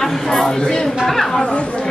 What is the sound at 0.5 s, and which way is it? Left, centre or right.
Speech, left.